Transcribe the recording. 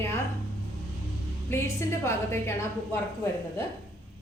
ആ പ്ലീറ്റ്സിന്റെ ഭാഗത്തേക്കാണ് ആ വർക്ക് വരുന്നത്.